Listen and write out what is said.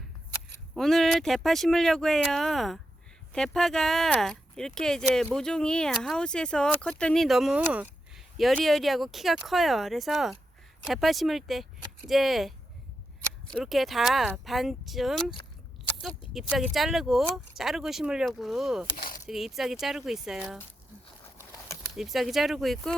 오늘 대파 심으려고 해요. 대파가 이렇게 이제 모종이 하우스에서 컸더니 너무 여리여리하고 키가 커요. 그래서 대파 심을 때 이제 이렇게 다 반쯤 쑥 잎사귀 자르고 심으려고 지금 잎사귀 자르고 있어요. 잎사귀 자르고 있고.